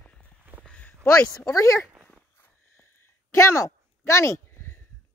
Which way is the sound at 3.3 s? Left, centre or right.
Left.